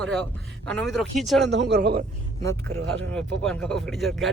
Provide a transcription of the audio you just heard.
અને મિત્રો ખીચડ તો શું કરું ખબર નથી કરું. હાલ પપ્પાને ખબર પડી જાય.